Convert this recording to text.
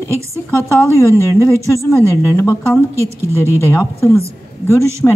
Eksik hatalı yönlerini ve çözüm önerilerini bakanlık yetkilileriyle yaptığımız görüşme.